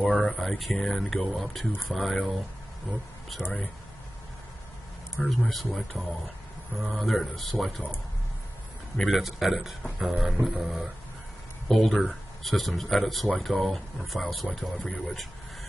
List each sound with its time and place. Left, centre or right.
0.0 s a sound: left
0.3 s speech: centre
5.2 s speech: centre
8.9 s speech: centre
9.9 s music: centre
11.9 s speech: centre
12.4 s speech: centre
14.6 s speech: left